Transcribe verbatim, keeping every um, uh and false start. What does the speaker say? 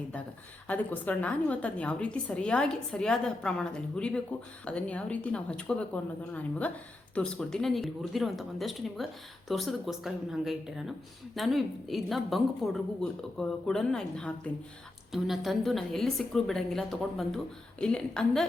ಇದ್ದಾಗ. ಅದಕ್ಕೋಸ್ಕರ ನಾನು ಇವತ್ತು ಅದನ್ನ ಯಾವ ರೀತಿ ಸರಿಯಾಗಿ ಸರಿಯಾದ ಪ್ರಮಾಣದಲ್ಲಿ ಹುರಿಬೇಕು, ಅದನ್ನು ಯಾವ ರೀತಿ ನಾವು ಹಚ್ಕೋಬೇಕು ಅನ್ನೋದನ್ನು ನಾನು ನಿಮಗೆ ತೋರಿಸ್ಕೊಡ್ತೀನಿ. ನಾನು ಈಗ ಹುರಿದಿರುವಂಥ ಒಂದಷ್ಟು ನಿಮ್ಗೆ ತೋರ್ಸೋದಕ್ಕೋಸ್ಕರ ಇವನ್ನ ಹಂಗೆ ಇಟ್ಟೆ ನಾನು. ನಾನು ಇದನ್ನ ಬಂಗ್ ಪೌಡ್ರಿಗೂ ಕೂಡ ನಾನು ಇದನ್ನ ಹಾಕ್ತೀನಿ. ಇವನ್ನ ತಂದು ನಾನು ಎಲ್ಲಿ ಸಿಕ್ಕರೂ ಬಿಡೋಂಗಿಲ್ಲ, ತೊಗೊಂಡು ಬಂದು ಇಲ್ಲಿ ಅಂದ.